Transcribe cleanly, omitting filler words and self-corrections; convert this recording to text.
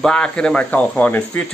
Bakenen, maar ik kan gewoon een virtuele.